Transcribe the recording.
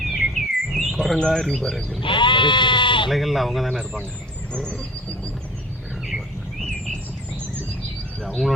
குரங்கா இருக்கு பாருங்க. மலைகளில் அவங்க தானே இருப்பாங்க. இது அவங்களோட.